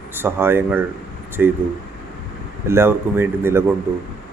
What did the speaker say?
സഹായങ്ങൾ ചെയ്തു, എല്ലാവർക്കും വേണ്ടി നിലകൊണ്ടു.